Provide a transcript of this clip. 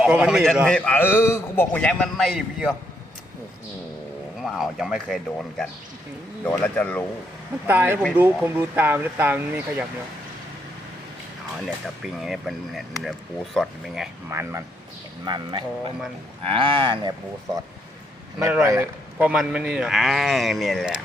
กลัวมันหนีบเหรอ เออกูบอกกูย้ายมันไม่พี่เหรอโอ้โหมาเอายังไม่เคยโดนกัน โดนแล้วจะรู้ มันตายแล้วผมดูตามันแล้วตามันไม่ขยับเลย อ๋อเนี่ยถ้าปิ้งอย่างนี้เป็นเนี่ยปูสดเป็นไง มันเห็นมันไหม อ๋อมัน เนี่ยปูสด มันอร่อยพอมันนี่เหรอ เนี่ยแหละ